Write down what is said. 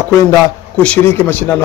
Kwenda kushiriki mashindano.